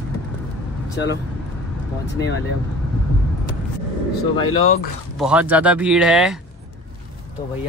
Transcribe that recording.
चलो पहुंचने वाले अब। सो भाई लोग बहुत ज़्यादा भीड़ है, तो भैया।